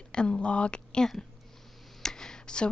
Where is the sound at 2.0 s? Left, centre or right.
Centre.